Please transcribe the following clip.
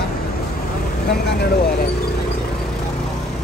നമുക്ക് അങ്ങോട്ട് പോകാല്ലേ?